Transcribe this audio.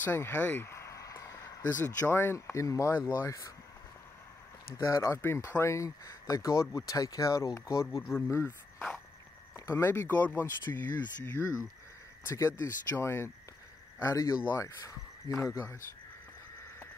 Saying, hey, there's a giant in my life that I've been praying that God would take out or God would remove. But maybe God wants to use you to get this giant out of your life, you know, guys.